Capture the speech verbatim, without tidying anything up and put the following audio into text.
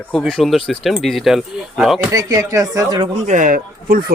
খুবই সুন্দর system, digital lock. এটা কি একটা আছে যেরকম ফুল।